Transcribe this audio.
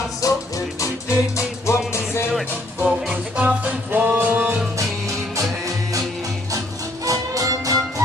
So if you dig what we say, what was stopping what we play.